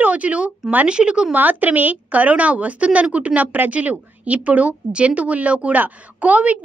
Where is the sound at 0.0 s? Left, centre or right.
Right.